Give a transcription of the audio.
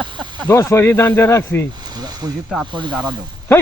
10 পয়সা দান দিয়ে রাখছি। কইছি তো আত্মনি দাঁড়া দাও।